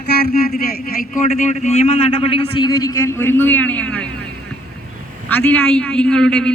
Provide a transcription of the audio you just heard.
സർക്കാരിനെതിരെ ഹൈക്കോടതിയുടെ നിയമ നടപടികൾ സ്വീകരിക്കാൻ ഒരുങ്ങുകയാണ് ഞങ്ങൾ. അതിനായി നിങ്ങളുടെ.